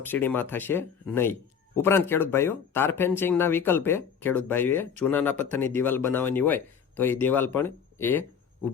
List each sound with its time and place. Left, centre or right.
0.1 s speech: centre